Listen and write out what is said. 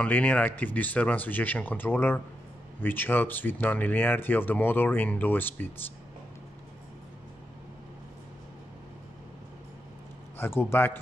Nonlinear active disturbance rejection controller, which helps with nonlinearity of the motor in low speeds. I go back to